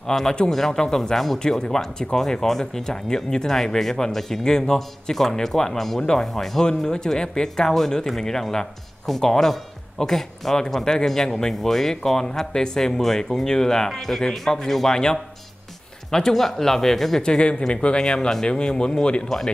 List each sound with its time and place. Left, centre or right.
0.0 s speech: centre
16.1 s speech: centre
17.2 s speech: left
19.2 s speech: centre